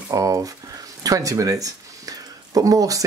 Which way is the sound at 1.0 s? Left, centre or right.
Right.